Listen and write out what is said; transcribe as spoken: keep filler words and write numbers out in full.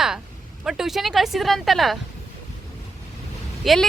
ಮತ್ತು ಟ್ಯೂಷನಿಗೆ ಕಳ್ಸಿದ್ರಂತಲ್ಲ, ಎಲ್ಲಿ?